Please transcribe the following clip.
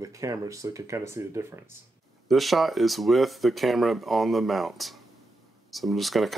The camera so you can kind of see the difference. This shot is with the camera on the mount. So I'm just going to